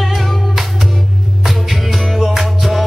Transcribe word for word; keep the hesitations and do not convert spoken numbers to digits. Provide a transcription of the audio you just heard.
時を。